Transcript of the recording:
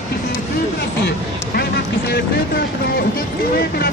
2プラス、IMAX 2プラスの受付。